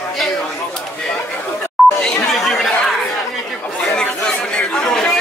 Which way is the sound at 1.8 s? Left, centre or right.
Centre.